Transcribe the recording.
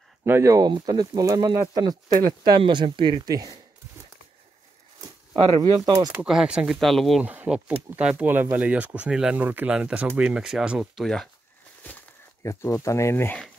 No joo, mutta nyt me olemme näyttänyt teille tämmöisen pirtin. Arviolta olisiko 80-luvun loppu tai puolen välin joskus niillä nurkilla, niin tässä on viimeksi asuttu. Ja.